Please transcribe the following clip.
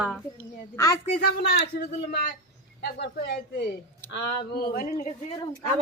আজকে যাবো না, সিরাজুল মা একবার কই আইছে। আর মোবাইলে।